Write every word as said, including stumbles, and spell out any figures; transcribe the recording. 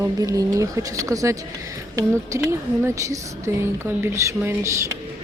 Беліні, я хочу сказати, внутрі вона чистенька, більш-менш.